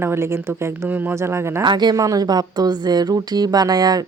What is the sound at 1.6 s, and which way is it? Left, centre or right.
Speech, right.